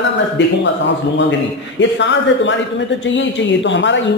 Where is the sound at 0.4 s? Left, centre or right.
Left.